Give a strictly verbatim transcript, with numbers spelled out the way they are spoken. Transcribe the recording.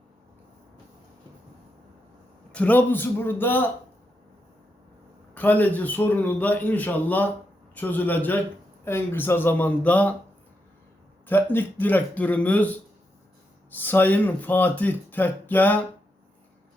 Trabzonspor'da kaleci sorunu da inşallah çözülecek en kısa zamanda. Teknik direktörümüz Sayın Fatih Tekke.